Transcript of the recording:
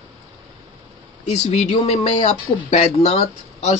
इस वीडियो में मैं आपको बैद्यनाथ और